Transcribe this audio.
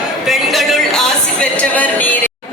பெண்களுள் ஆசி பெற்றவர் நீரே.